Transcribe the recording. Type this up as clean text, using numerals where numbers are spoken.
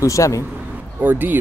Buscemi. Or D.